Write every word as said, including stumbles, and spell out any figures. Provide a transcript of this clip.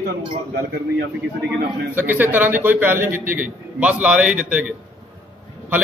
تہانوں گل کرنی جاں فیر کسے طریقے نال اپنے سر، کسے طرح دی کوئی پہل نہیں کیتی گئی، بس لارے ہی دتے گئے۔